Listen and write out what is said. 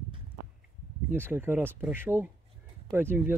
Несколько раз прошел по этим веткам.